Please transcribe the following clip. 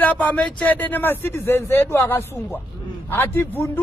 Pamwe chete nemacitizens edu akasungwa, hatibvundu.